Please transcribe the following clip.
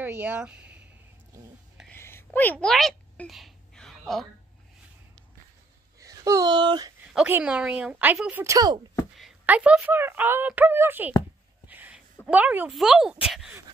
Area. Wait, what? Oh. Okay, Mario. I vote for Toad. I vote for Purple Yoshi. Mario, vote!